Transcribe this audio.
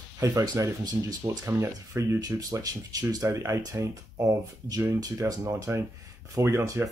Hey folks, Nate here from Synergy Sports coming out with a free YouTube selection for Tuesday the 18th of June 2019. Before we get onto our